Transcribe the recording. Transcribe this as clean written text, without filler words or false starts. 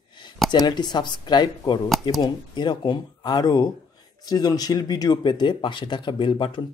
চ্যানেলটি সাবস্ক্রাইব করো এবং এরকম আরও সৃজনশীল ভিডিও পেতে পাশে থাকা বেল বাটন।